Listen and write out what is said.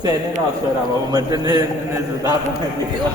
10နှစ်လောက်ဆွဲတာပါဟိုမှာတနေ့နေ့ဆိုဒါပဲ။